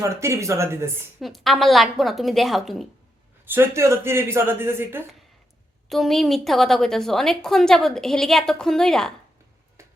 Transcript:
3 piece order দিতেছি। আমার লাগবো না, তুমি দেখাও তুমি। সত্যি কথা, 3 পিস অর্ডার দিতেছি একটা। তুমি মিথ্যা কথা কইতাছো অনেকক্ষণ যাবো হেলিগে এতক্ষণ ধইরা।